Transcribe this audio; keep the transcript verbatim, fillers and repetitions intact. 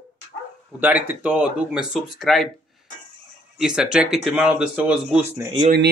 Udarite to dugme subscribe i sačekajte malo da se ovo zgusne. Ili nije.